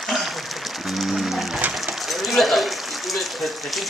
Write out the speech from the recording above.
뚫렸다. 뚫렸다. 대충.